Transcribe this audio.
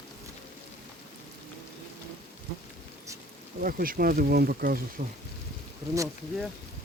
Але хоч меду вам покажу, що принос є.